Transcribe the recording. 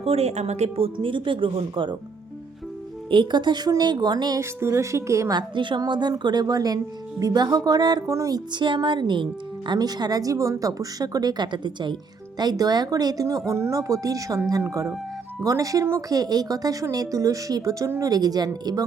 করে আমাকে পত্নীরূপে গ্রহণ করো। এই কথা শুনে গণেশ তুলসীকে মাতৃসম্বোধন করে বলেন, বিবাহ করার কোনো ইচ্ছে আমার নেই, আমি সারা জীবন তপস্যা করে কাটাতে চাই, তাই দয়া করে তুমি অন্য পতির সন্ধান করো। গণেশের মুখে এই কথা শুনে তুলসী প্রচণ্ড রেগে যান এবং